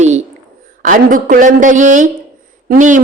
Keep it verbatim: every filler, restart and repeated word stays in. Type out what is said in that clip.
அன்பு குழந்தையே, நீ.